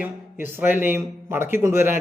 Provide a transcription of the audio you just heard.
ഇസ്രായേലിനെയും മടക്കി കൊണ്ടുവരാൻ.